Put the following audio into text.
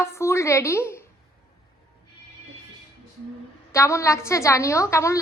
Full ready, কেমন লাগছে জানিও। কেমন?